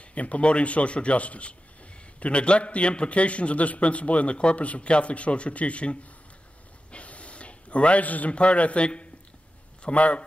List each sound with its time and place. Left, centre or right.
0.1 s a man's voice: left